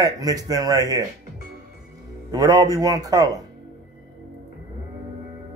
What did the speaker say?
Mixed in right here. It would all be one color.